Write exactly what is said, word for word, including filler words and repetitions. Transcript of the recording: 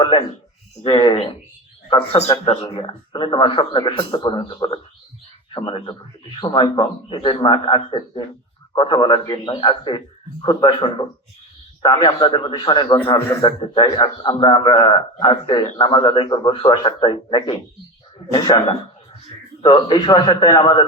বললেন যে তুমি তোমার স্বপ্নকে সত্য পরিণত করেছো। সম্মানিত উপস্থিতি, সময় কম, ঈদের মাঠ, আজকের দিন কথা বলার দিন নয়, আজকে খুতবা শুনবো। তা আমি আপনাদের মধ্যে স্বনির্বন্ধ আবেদন রাখতে চাই। আমরা আমরা আজকে নামাজ আদায় করবো সোয়া সাতটায় নাকি ইনশাআল্লাহ? তো এই সোয়া সাতটায় নামাজ।